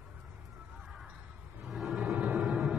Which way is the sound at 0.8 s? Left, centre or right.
Centre.